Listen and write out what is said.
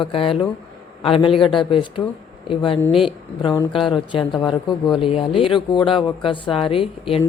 మిరపకాయలు, అల్లం ఎల్లిగడ్డ పేస్టు ఇవన్నీ బ్రౌన్ కలర్ వచ్చేంత వరకు గోలియాలి. మీరు కూడా ఒక్కసారి.